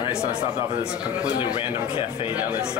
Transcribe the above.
Alright, so I stopped off at this completely random cafe down this